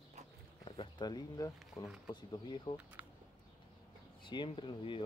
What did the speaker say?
Acá está linda, con los depósitos viejos. Siempre en los videos.